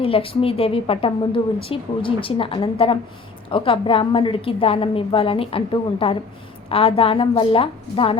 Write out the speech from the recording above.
లక్ష్మీదేవి పటం ముందు ఉంచి పూజించిన అనంతరం ఒక బ్రాహ్మణుడికి దానం ఇవ్వాలని అంటూ ఉంటారు. ఆ దానం వల్ల దానం.